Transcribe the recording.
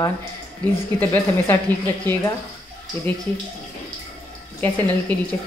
Please इसकी तबीयत हमेशा ठीक रखिएगा। ये देखिए कैसे नल के नीचे।